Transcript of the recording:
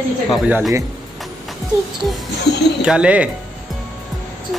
पापा जा लिए। क्या ले?